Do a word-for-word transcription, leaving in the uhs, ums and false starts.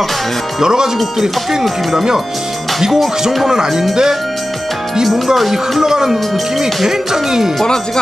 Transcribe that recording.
네. 여러 가지 곡들이 섞여 있는 느낌이라면 이 곡은 그 정도는 아닌데 이 뭔가 이 흘러가는 느낌이 굉장히 뻔하지가.